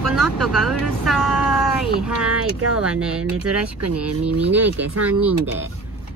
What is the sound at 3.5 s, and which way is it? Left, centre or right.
Speech, right.